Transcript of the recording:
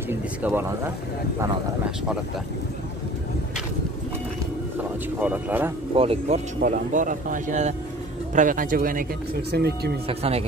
Diska balonlar, balonlar ham yaxshi holatda. Salon ichki holatlari, polik bor, чехол ham bor avtomashinada. Пробег qancha bo'lgan ekan? 82 ming. 82.